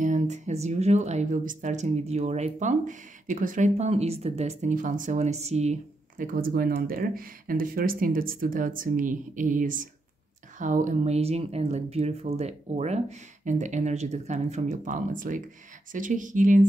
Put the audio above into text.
And as usual, I will be starting with your right palm, because right palm is the destiny palm. So I want to see like what's going on there. And the first thing that stood out to me is how amazing and like beautiful the aura and the energy that coming from your palm. It's like such a healing.